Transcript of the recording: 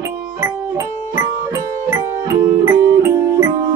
(no speech)